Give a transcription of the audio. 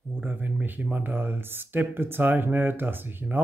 Oder wenn mich jemand als Depp bezeichnet, dass ich ihn